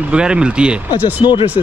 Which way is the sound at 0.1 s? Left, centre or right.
Centre.